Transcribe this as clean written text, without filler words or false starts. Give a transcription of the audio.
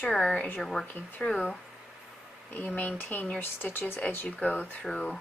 Sure, as you're working through, that you maintain your stitches as you go through.